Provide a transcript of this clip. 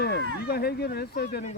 네가 해결을 했어야 되는.